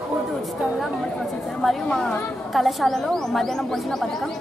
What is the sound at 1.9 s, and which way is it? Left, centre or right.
Speech, centre.